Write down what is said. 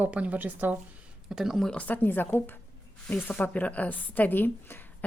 Ponieważ jest to ten mój ostatni zakup. Jest to papier Steady.